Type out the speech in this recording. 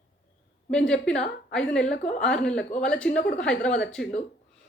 మేము చెప్పిన 5 నెలలకో 6 నెలలకో వాళ్ళ చిన్న కొడుకు హైదరాబాద్ వచ్చిండు.